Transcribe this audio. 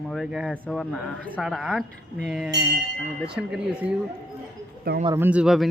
હવે ગયા સવારના 8:30 ને અમે દર્શન કરીએ છીએ. તો અમારા મંજુ ભાભી.